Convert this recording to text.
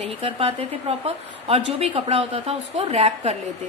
नहीं कर पाते थे प्रॉपर, और जो भी कपड़ा होता था उसको रैप कर लेते।